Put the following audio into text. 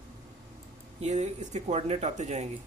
ये इसके कोऑर्डिनेट आते जाएंगे।